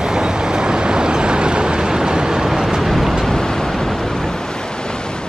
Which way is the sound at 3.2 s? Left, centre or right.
Centre.